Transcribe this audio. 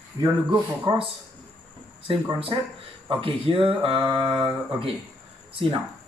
If you want to go for cos, same concept. Okay, here, okay, see now.